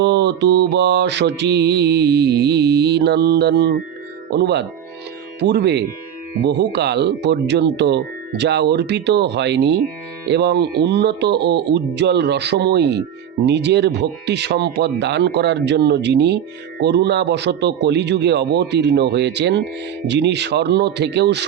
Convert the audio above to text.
তুব শচীনন্দন। অনুবাদ: পূর্বে বহুকাল পর্যন্ত যা অর্পিত হয়নি এবং উন্নত ও উজ্জ্বল রসময়ী নিজের ভক্তি সম্পদ দান করার জন্য যিনি করুণাবশত কলিযুগে অবতীর্ণ হয়েছেন, যিনি স্বর্ণ থেকেও।